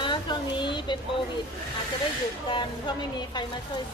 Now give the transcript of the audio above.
ช่วงนี้เป็นโควิด อาจจะได้หยุดกันเพราะไม่มีใครมาช่วย